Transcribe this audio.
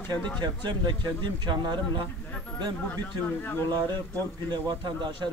Kendi kepçemle, kendi imkanlarımla ben bu bütün yolları komple vatandaşa.